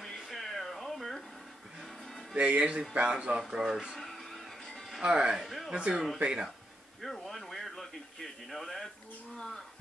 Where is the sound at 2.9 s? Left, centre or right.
Right.